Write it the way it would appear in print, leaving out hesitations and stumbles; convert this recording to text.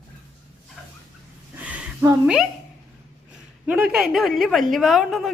Mummy ഇങ്ങോട്ടൊക്കെ അതിന്റെ വലിയ പല്ലുഭാവം ഉണ്ടോ.